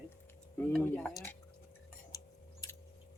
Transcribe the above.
ตัวใหญ่นะ